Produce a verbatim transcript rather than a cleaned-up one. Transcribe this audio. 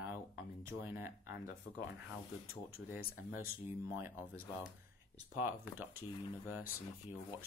Now I'm enjoying it, and I've forgotten how good Torchwood is, and most of you might have as well. It's part of the Doctor Who universe, and if you're watching